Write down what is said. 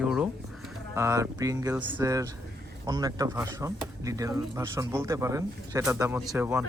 Euro. আর প্রিঙ্গলসের অন্য একটা version, little version বলতে পারেন, সেটার দাম হচ্ছে 1।